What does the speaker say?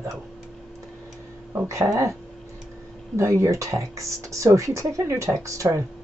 Though. Okay, now your text. So if you click on your text tool,